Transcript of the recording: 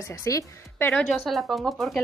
Así, pero yo se la pongo porque